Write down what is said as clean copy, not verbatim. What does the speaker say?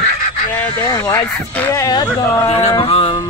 Yeah, then what's Kuya Edgar? Hindi na, baka.